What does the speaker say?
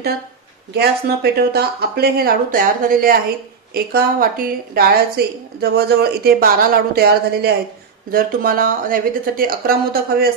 Gas न पेटवता आपले हे लाडू तयार झालेले आहेत. एका वाटी डाळ्याचे जवळजवळ इथे 12 लाडू तयार झालेले आहेत. जर तुम्हाला नैवेद्यासाठी 11 मोदक हवे.